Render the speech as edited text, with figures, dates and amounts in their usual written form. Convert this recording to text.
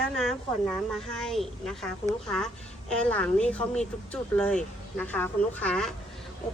น้ำขวดน้ำมาให้นะคะ คุณลูกค้าแอร์หลังนี่เขามีทุกจุดเลยนะคะ คุณลูกค้า